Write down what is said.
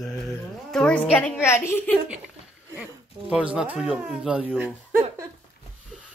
Thor's getting ready. Thor is not for you. It's not you.